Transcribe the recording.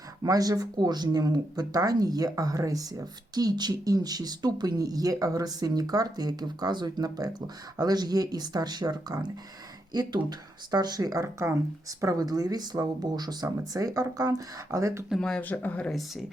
Майже в кожному питанні є агресія. В тій чи іншій ступені є агресивні карти, які вказують на пекло. Але ж є і старші аркани. І тут старший аркан справедливість, слава Богу, що саме цей аркан, але тут немає вже агресії.